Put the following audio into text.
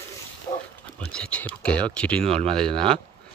한번 채취해 볼게요. 길이는 얼마나 되나?